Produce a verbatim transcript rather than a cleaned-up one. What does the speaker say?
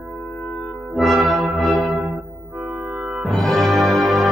(no speech)